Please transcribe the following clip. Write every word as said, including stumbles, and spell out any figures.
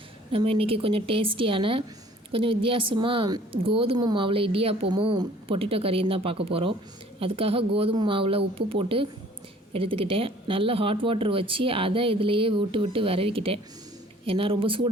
நம்ம இன்றைக்கி கொஞ்சம் டேஸ்டியான, கொஞ்சம் வித்தியாசமாக கோதுமை மாவில் இடியாப்பமும் பொட்டேட்டோ கறியும் தான் பார்க்க போகிறோம். அதுக்காக கோதுமை மாவில் உப்பு போட்டு எடுத்துக்கிட்டேன். நல்லா ஹாட் வாட்டர் வச்சு அதை இதிலையே விட்டு விட்டு விரவிக்கிட்டேன். ஏன்னா ரொம்ப சூடாக.